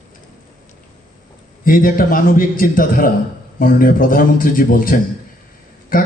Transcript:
এই যে একটা মানবিক চিন্তাধারা মাননীয় প্রধানমন্ত্রীজি বলছেন।